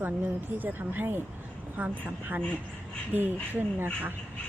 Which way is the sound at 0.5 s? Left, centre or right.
Right.